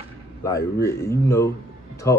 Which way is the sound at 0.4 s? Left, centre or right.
Centre.